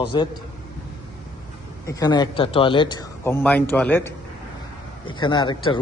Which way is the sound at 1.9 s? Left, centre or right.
Centre.